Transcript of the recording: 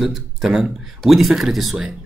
تمام؟ ودي فكرة السؤال.